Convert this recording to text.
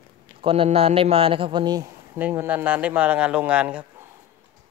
ก็นานๆได้มานะครับ วันนี้นานๆได้มางานโรงงานครับ